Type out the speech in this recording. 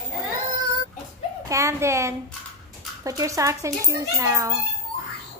Camden, put your socks and shoes now.